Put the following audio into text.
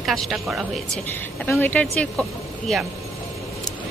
কাজটা করা হয়েছে। এবং এটার যে।